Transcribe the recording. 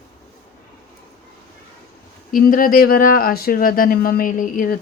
ಇಂದ್ರದೇವರ ಆಶೀರ್ವಾದ ನಿಮ್ಮ ಮೇಲೆ ಇರುತ್ತೆ.